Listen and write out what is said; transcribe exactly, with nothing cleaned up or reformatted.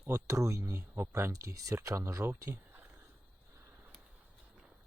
Отруйні опеньки сірчано-жовті.